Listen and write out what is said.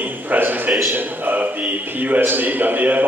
Presentation of the PUSD Gundiev